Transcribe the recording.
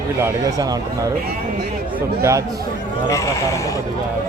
వీళ్ళు అడిగేసాను అంటున్నారు. So batch ధర ప్రకారంగా కొద్దిగా.